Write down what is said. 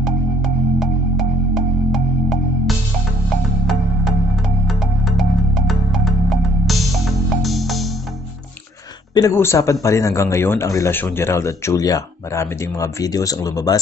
Pinag-uusapan pa rin hanggang ngayon ang relasyon Gerald at Julia. Marami ding mga videos ang lumabas.